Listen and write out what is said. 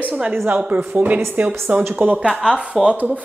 Personalizar o perfume, eles têm a opção de colocar a foto no